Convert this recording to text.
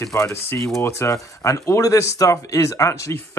By the seawater, and all of this stuff is actually